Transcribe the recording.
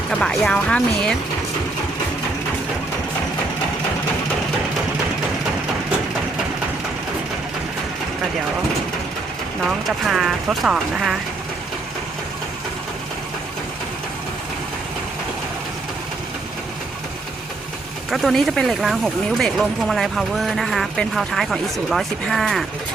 กระบะยาว 5 เมตร ก็เดี๋ยว น้องจะพาทดสอบนะคะ ก็ตัวนี้จะเป็นเหล็กราง 6 นิ้วเบรกลมพวงมาลัย power นะคะ เป็นเพลาท้ายของ Isuzu 115